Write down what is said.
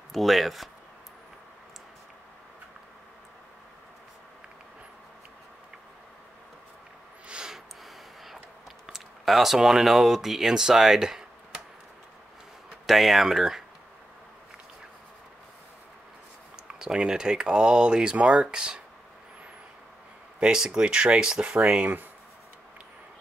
live. I also want to know the inside diameter. So I'm going to take all these marks, basically trace the frame.